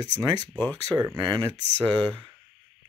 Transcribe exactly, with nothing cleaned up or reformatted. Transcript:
It's nice box art, man. It's, uh...